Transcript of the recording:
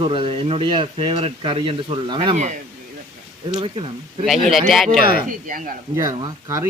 சொல்றது என்னுடைய ஃபேவரட் கறி என்று சொல்லலாம். வேணாமா? இதுல வைக்கலாம். கையில tattoo. இங்க கறி.